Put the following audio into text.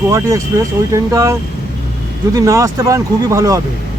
Guwahati express, ওই ট্রেনটায় যদি না আসতে পারেন খুবই ভালো হবে।